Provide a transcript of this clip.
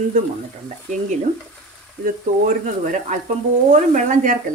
എന്തും വന്നിട്ടുണ്ട്. എങ്കിലും ഇത് തോരുന്നത് വരെ അല്പം പോലും വെള്ളം ചേർക്കില്ല.